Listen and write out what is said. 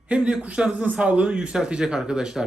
Hem de kuşlarınızın sağlığını yükseltecek arkadaşlar.